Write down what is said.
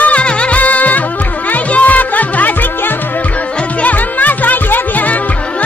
እየከፋ ስቄ ጥርሴን ማሳየቴ።